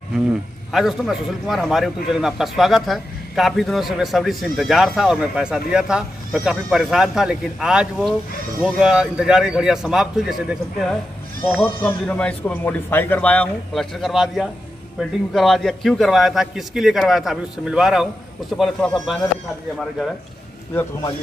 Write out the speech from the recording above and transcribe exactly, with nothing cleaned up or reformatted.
हाय दोस्तों, मैं सुशील कुमार, हमारे यूट्यूब चैनल में आपका स्वागत है। काफ़ी दिनों से बेसब्री से इंतजार था और मैं पैसा दिया था, मैं काफ़ी परेशान था, लेकिन आज वो वो इंतजार की घड़ियाँ समाप्त हुई। जैसे देख सकते हैं, बहुत कम दिनों में इसको मैं मॉडिफाई करवाया हूँ, प्लास्टर करवा दिया, पेंटिंग भी करवा दिया। क्यों करवाया था, किसके लिए करवाया था, अभी उससे मिलवा रहा हूँ। उससे पहले थोड़ा सा बैनर दिखा दीजिए हमारे घर है, इधर तो घुमा दीजिए।